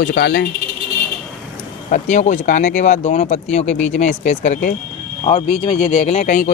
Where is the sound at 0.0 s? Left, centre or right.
Left.